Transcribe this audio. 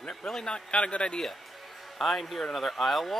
Really not got a good idea. I'm here at another aisle walk.